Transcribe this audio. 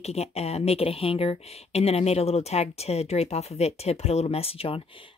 Make it a hanger. And then I made a little tag to drape off of it to put a little message on.